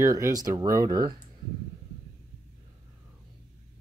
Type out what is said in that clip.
Here is the rotor.